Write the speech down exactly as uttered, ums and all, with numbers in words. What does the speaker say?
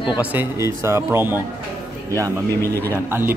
Po kasi is uh, promo. Yan, mamimili ka dyan. Only.